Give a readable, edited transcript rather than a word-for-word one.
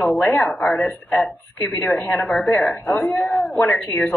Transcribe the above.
Layout artist at Scooby-Doo at Hanna-Barbera. Oh, yeah. 1 or 2 years